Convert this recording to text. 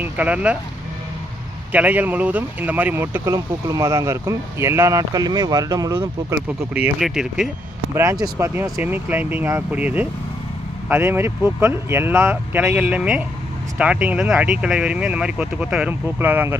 கலரில் கிளைகள் முழுவதும் இந்த மாதிரி மொட்டுக்களும் பூக்களுமாக தாங்க இருக்கும். எல்லா நாட்களிலுமே வருடம் முழுவதும் பூக்கள் பூக்கக்கூடிய எபிலிட்டி இருக்குது. பிரான்ச்சஸ் பார்த்திங்கன்னா செமி கிளைம்பிங் ஆகக்கூடியது. அதேமாதிரி பூக்கள் எல்லா கிளைகள்லையுமே ஸ்டார்டிங்லேருந்து அடி கிளை வரையுமே இந்த மாதிரி கொத்து கொத்தாக வெறும் பூக்களாக தாங்க.